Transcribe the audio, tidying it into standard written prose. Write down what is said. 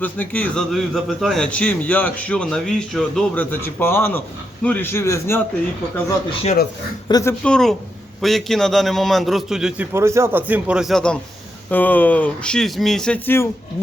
Підписники задають запитання, чим, як, що, навіщо, добре це чи погано. Ну, рішив я зняти і показати ще раз рецептуру, по якій на даний момент ростуть оці поросята. Цим поросятам 6 місяців.